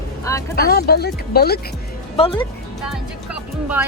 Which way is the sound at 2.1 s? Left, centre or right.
Centre.